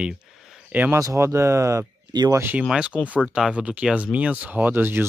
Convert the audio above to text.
É umas rodas eu achei mais confortável do que as minhas rodas de